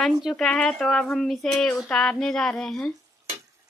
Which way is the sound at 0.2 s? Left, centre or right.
Centre.